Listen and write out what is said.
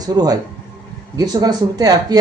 শুরু হয়। গ্রীষ্মকালের শুরুতে।